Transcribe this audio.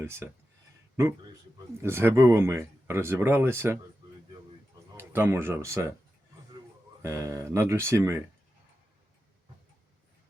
Ну, з ГБО ми розібралися. Там уже все над усіми.